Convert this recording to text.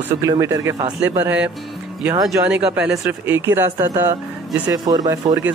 200 kilometre के फासले पर है। यहाँ जाने का पहले सिर्फ एक ही रास्ता था जिसे 4x4 के।